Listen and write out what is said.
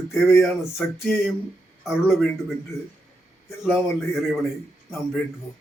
தேவையான சக்தியையும் அருள வேண்டும் என்று எல்லாம் வல்ல இறைவனை நாம் வேண்டுவோம்.